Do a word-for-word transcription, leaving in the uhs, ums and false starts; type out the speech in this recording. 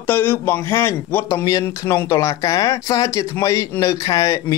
ទៅបង្ហាញវត្តមានក្នុងតុលាការសារជាថ្មីនៅខែមិ